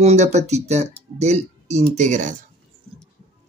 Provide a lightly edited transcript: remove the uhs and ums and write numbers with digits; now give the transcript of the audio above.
Segunda patita del integrado.